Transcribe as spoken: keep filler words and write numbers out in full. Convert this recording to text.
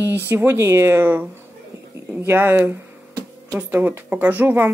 И сегодня я просто вот покажу вам.